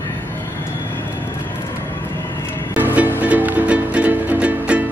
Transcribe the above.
(no speech)